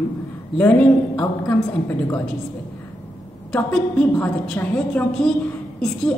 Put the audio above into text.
Learning outcomes and pedagogies पे। Topic भी बहुत अच्छा है क्योंकि इसकी